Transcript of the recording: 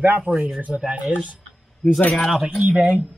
Evaporator is what that is. This I got off of eBay.